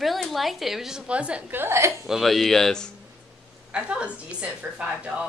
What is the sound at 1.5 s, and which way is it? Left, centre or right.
Speech, right.